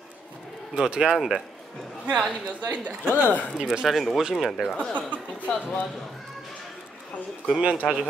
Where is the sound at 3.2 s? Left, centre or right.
Left.